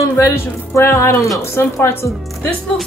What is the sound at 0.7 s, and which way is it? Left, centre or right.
Music, left.